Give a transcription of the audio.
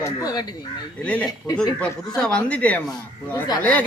இல்ல இல்ல, இப்ப புதுசா வந்துட்டேம்மா. பழைய.